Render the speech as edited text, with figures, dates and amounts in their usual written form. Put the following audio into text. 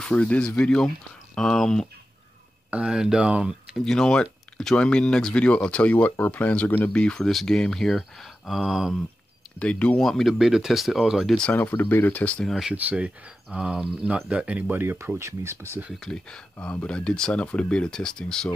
For this video, you know what? Join me in the next video. I'll tell you what our plans are going to be for this game here. They do want me to beta test it also. I did sign up for the beta testing, I should say. Not that anybody approached me specifically, but I did sign up for the beta testing. So.